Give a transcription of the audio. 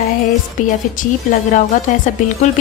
है इस पे या फिर चीप लग रहा होगा, तो ऐसा बिल्कुल भी।